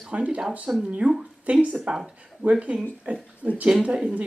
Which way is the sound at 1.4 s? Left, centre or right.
Right.